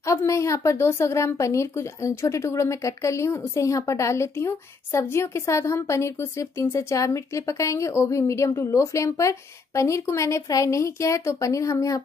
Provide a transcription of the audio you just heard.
अब मैं यहाँ पर 200 ग्राम पनीर को छोटे टुकड़ों में कट कर ली हूँ, उसे यहाँ पर डाल लेती हूँ। सब्जियों के साथ हम पनीर को सिर्फ 3 से 4 मिनट के लिए पकाएंगे, वो भी medium to low flame पर। पनीर को मैंने फ्राई नहीं किया है तो पनीर हम यहाँ